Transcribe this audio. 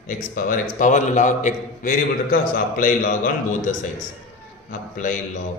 X power x, பவரில் lock x variable இருக்கா? So apply log on both the sides. Apply log.